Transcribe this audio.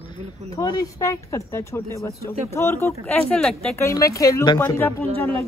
थोर respect करता है छोटे बच्चों की। थोर को ऐसे लगता है कहीं मैं खेलूं, पंजा पुंजा लग।